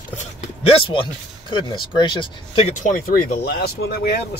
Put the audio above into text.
This one, goodness gracious, ticket 23. The last one that we had was